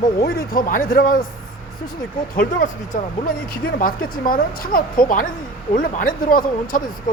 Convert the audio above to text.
뭐 오일이 더 많이 들어갔을 수도 있고 덜 들어갈 수도 있잖아. 물론 이 기계는 맞겠지만은 차가 더 많이 원래 많이 들어와서 온 차도 있을.